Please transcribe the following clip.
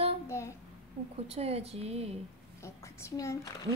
네. 고쳐야지. 네, 고치면.